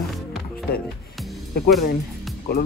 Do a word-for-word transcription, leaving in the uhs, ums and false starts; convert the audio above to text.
A ustedes. Recuerden, color.